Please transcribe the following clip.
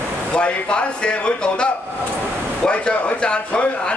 違反社會道德，為着去賺取眼。